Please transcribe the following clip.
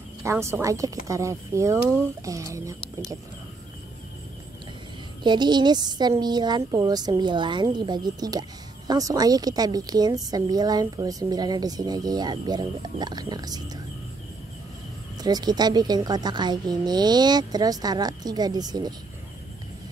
Langsung aja kita review. Ini aku pencet dulu. Jadi ini 99 dibagi 3. Langsung aja kita bikin 99 di sini aja ya, biar nggak kena ke situ. Terus kita bikin kotak kayak gini, terus taruh 3 di sini.